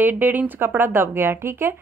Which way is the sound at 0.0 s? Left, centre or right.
Right.